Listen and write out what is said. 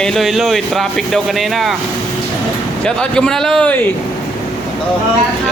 Eloy, Eloy, traffic daw kanina. Shout out ko muna, Loy.